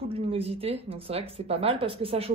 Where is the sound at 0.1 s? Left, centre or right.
Centre.